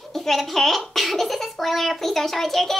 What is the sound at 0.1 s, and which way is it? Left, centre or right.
A child's voice, centre.